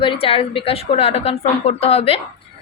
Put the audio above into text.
Charge বিকাশ করে order confirm করতে হবে।